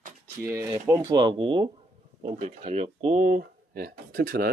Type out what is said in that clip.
뒤에 펌프하고 펌프 이렇게 달렸고, 예, 튼튼한.